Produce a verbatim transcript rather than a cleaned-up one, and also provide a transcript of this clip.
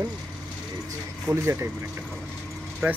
কলিজা টাইপের একটা কালার। প্রাইস।